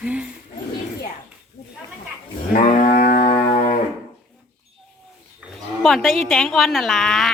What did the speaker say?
ป้อนแต่อีแตงอ่อนน่ะล่ะ